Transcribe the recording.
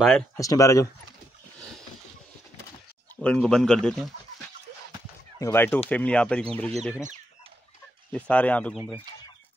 बाहर हंसने बाहर आ जाओ और इनको बंद कर देते हैं। वाइटो फैमिली यहाँ पर ही घूम रही है, देख रहे हैं ये सारे यहाँ पे घूम रहे हैं।